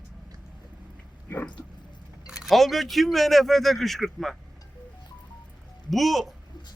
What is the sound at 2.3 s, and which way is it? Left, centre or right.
Speech, centre.